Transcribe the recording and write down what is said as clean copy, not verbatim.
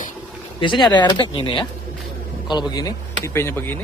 Biasanya ada airbag ini ya. Kalau begini, tipenya begini.